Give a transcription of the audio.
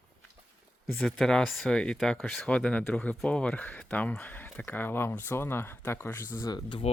З терасою і також сходи на другий поверх. Там така лаунж-зона, також з двох.